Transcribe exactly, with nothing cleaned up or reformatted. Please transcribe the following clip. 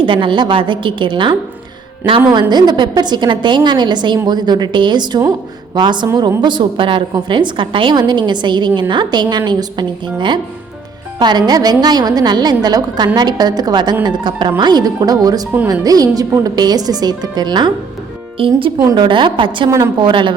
இதை நல்லா வதக்கிக்கலாம். நாம் வந்து இந்த பெப்பர் சிக்கனை தேங்காய் எண்ணெயில் செய்யும்போது இதோட டேஸ்ட்டும் வாசமும் ரொம்ப சூப்பராக இருக்கும் ஃப்ரெண்ட்ஸ். கட்டாயம் வந்து நீங்கள் செய்கிறீங்கன்னா தேங்காய் எண்ணெய் யூஸ் பண்ணிக்கோங்க. பாருங்கள், வெங்காயம் வந்து நல்லா இந்த அளவுக்கு கண்ணாடி பதத்துக்கு வதங்கினதுக்கப்புறமா இது கூட ஒரு ஸ்பூன் வந்து இஞ்சி பூண்டு பேஸ்ட்டு சேர்த்துக்கலாம். இஞ்சி பூண்டோட பச்சை மணம் போகிற அளவு.